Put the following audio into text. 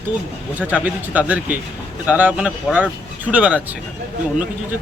তো বোঝা চাপিয়ে দিচ্ছে তাদেরকে যে তারা মানে পড়ার ছুটে বেড়াচ্ছে এখানে, যে অন্য কিছু যে।